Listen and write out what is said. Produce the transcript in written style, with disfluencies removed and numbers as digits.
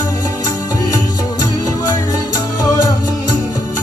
വീശുമീ വഴിയോരം.